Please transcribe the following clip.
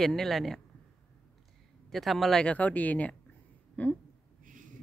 ห็นนี่แหละเนี่ย จะทำอะไรกับเขาดีเนี่ย